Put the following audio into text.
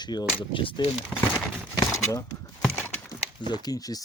От запчастини. Да. Закінчиться.